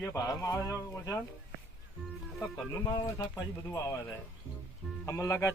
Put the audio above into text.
એ ભાવમાં આવે છે ઓછા તો ઘરનું મારે શાકભાજી બધું આવે છે. અમને લાગે.